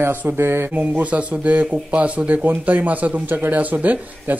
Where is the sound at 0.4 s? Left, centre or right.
Right.